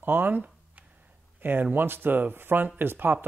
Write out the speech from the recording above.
on, and once the front is popped